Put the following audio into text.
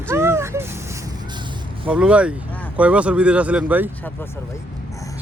বাবলু ভাই, কয় বছর বিদেশ আছিলেন ভাই? 7 বছর ভাই।